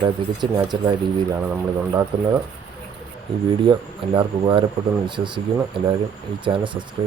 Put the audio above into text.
തികച്ചും നാച്ചുറലായ രീതിയിലാണ് നമ്മളിത് ഉണ്ടാക്കുന്നത്. ഈ വീഡിയോ എല്ലാവർക്കും ഉപകാരപ്പെട്ടെന്ന് വിശ്വസിക്കുന്നു. എല്ലാവരും ഈ ചാനൽ സബ്സ്ക്രൈബ്.